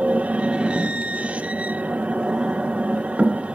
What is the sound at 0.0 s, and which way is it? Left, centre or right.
Train, right.